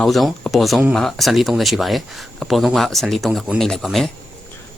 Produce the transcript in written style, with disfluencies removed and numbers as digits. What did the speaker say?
နောက်ဆုံးအပေါ်ဆုံးမှာအစက်လေး30ရှိပါတယ်အပေါ်ဆုံးကအစက်လေး30ကိုနှိပ်လိုက်ပါမယ်။